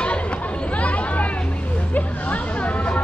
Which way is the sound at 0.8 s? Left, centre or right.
Left.